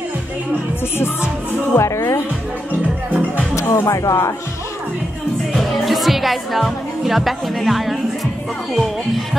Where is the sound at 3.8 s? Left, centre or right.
Left.